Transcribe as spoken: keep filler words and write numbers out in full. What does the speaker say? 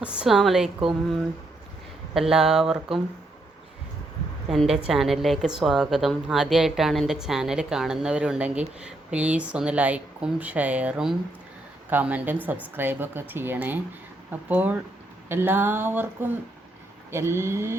അസ്സലാമു അലൈക്കും. എല്ലാവർക്കും എന്റെ ചാനലിലേക്ക് സ്വാഗതം. ആദ്യമായിട്ടാണ് എന്റെ ചാനൽ കാണുന്നവരുണ്ടെങ്കിൽ പ്ലീസ് ഒന്ന് ലൈക്കും ഷെയറും കമൻറ്റും സബ്സ്ക്രൈബൊക്കെ ചെയ്യണേ. അപ്പോൾ എല്ലാവർക്കും എല്ലാ.